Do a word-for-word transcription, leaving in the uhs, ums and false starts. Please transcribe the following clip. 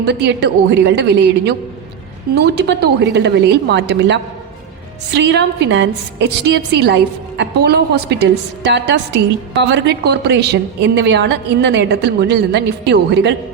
അമ്പത്തിയെട്ട് ഓഹരികളുടെ വിലയിടിഞ്ഞു. നൂറ്റിപ്പത്ത് ഓഹരികളുടെ വിലയിൽ മാറ്റമില്ല. Sriram finance, H D F C life, Apollo hospitals, Tata steel, power grid corporation എന്നിവയാണ് ഇന്ന് നേട്ടത്തിൽ മുന്നിൽ നിന്ന നിഫ്റ്റി ഓഹരികൾ.